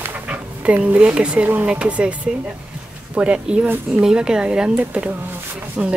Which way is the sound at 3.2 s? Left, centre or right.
Right.